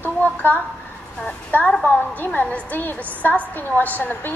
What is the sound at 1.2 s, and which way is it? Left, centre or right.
Speech, left.